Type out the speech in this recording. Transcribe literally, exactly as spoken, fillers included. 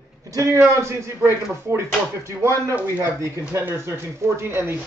Continuing on C N C break number forty-four fifty-one, we have the Contenders thirteen fourteen and the